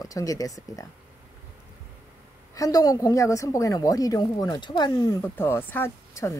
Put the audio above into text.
전개됐습니다. 한동훈 공약을 선봉에는 원희룡 후보는 초반부터 사천